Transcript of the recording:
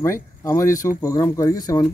ପାଇଁ ଆମର ଏସବୁ ପ୍ରୋଗ୍ରାମ କରିକି ସେମାନଙ୍କୁ।